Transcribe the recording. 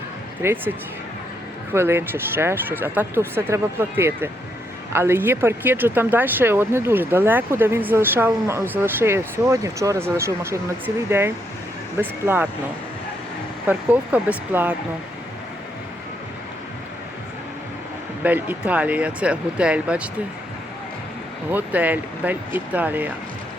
30 хвилин чи ще щось. А так то все треба платити. Але є parcheggio там далі, от не дуже далеко, де він залишив сьогодні, вчора залишив машину на цілий день безплатно. Парковка безплатно. Бель Італія, це готель, бачите? Готель Бель Італія.